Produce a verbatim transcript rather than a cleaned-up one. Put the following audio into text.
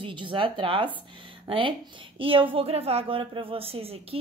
Vídeos atrás, né? E eu vou gravar agora pra vocês aqui.